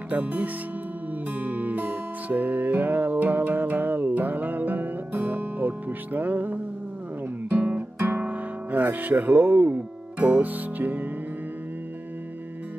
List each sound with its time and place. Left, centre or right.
0.1 s speech: right
1.3 s music: right
7.4 s guitar: right
9.8 s music: right